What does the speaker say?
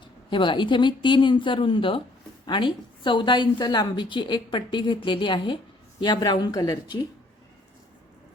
हे बघा, इथे मी 3 इंच रुंद आणि 14 इंच लांबीची एक पट्टी घेतलेली आहे या ब्राऊन कलरची.